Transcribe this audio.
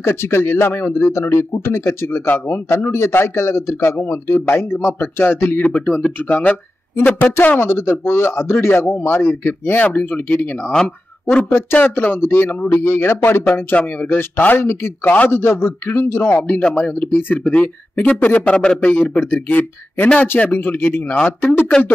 கட்சிகள் எல்லாமே வந்துட்டு தன்னுடைய கூட்டணி கட்சிகளுக்காகவும் தன்னுடைய தாய் கழகத்திற்காகவும் வந்துட்டு பயங்கரமா பிரச்சாரத்தில் ஈடுபட்டு வந்துட்டு இருக்காங்க. இந்த பிரச்சாரம் வந்துட்டு தற்போது அதிரடியாகவும் மாறி இருக்கு. ஏன் அப்படின்னு சொல்லி கேட்டீங்கன்னா, ஒரு பிரச்சாரத்துல வந்துட்டு நம்மளுடைய எடப்பாடி பழனிசாமி அவர்கள் ஸ்டாலினுக்கு காது ஜவ்வு கிழிஞ்சிரும் அப்படின்ற மாதிரி வந்துட்டு பேசியிருப்பது மிகப்பெரிய பரபரப்பை ஏற்படுத்தியிருக்கு. என்னாச்சு அப்படின்னு சொல்லி கேட்டீங்கன்னா, திண்டுக்கல்